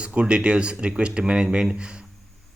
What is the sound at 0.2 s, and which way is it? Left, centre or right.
A man's voice, right.